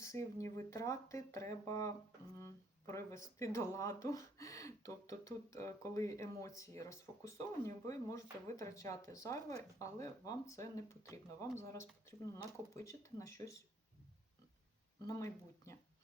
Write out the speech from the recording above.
Імпульсивні витрати треба привести до ладу. Тобто тут, коли емоції розфокусовані, ви можете витрачати зайве, але вам це не потрібно. Вам зараз потрібно накопичити на щось на майбутнє.